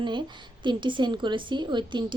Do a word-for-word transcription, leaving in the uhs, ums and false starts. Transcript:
তিনটি চেন করেছি, ওই তিনটি।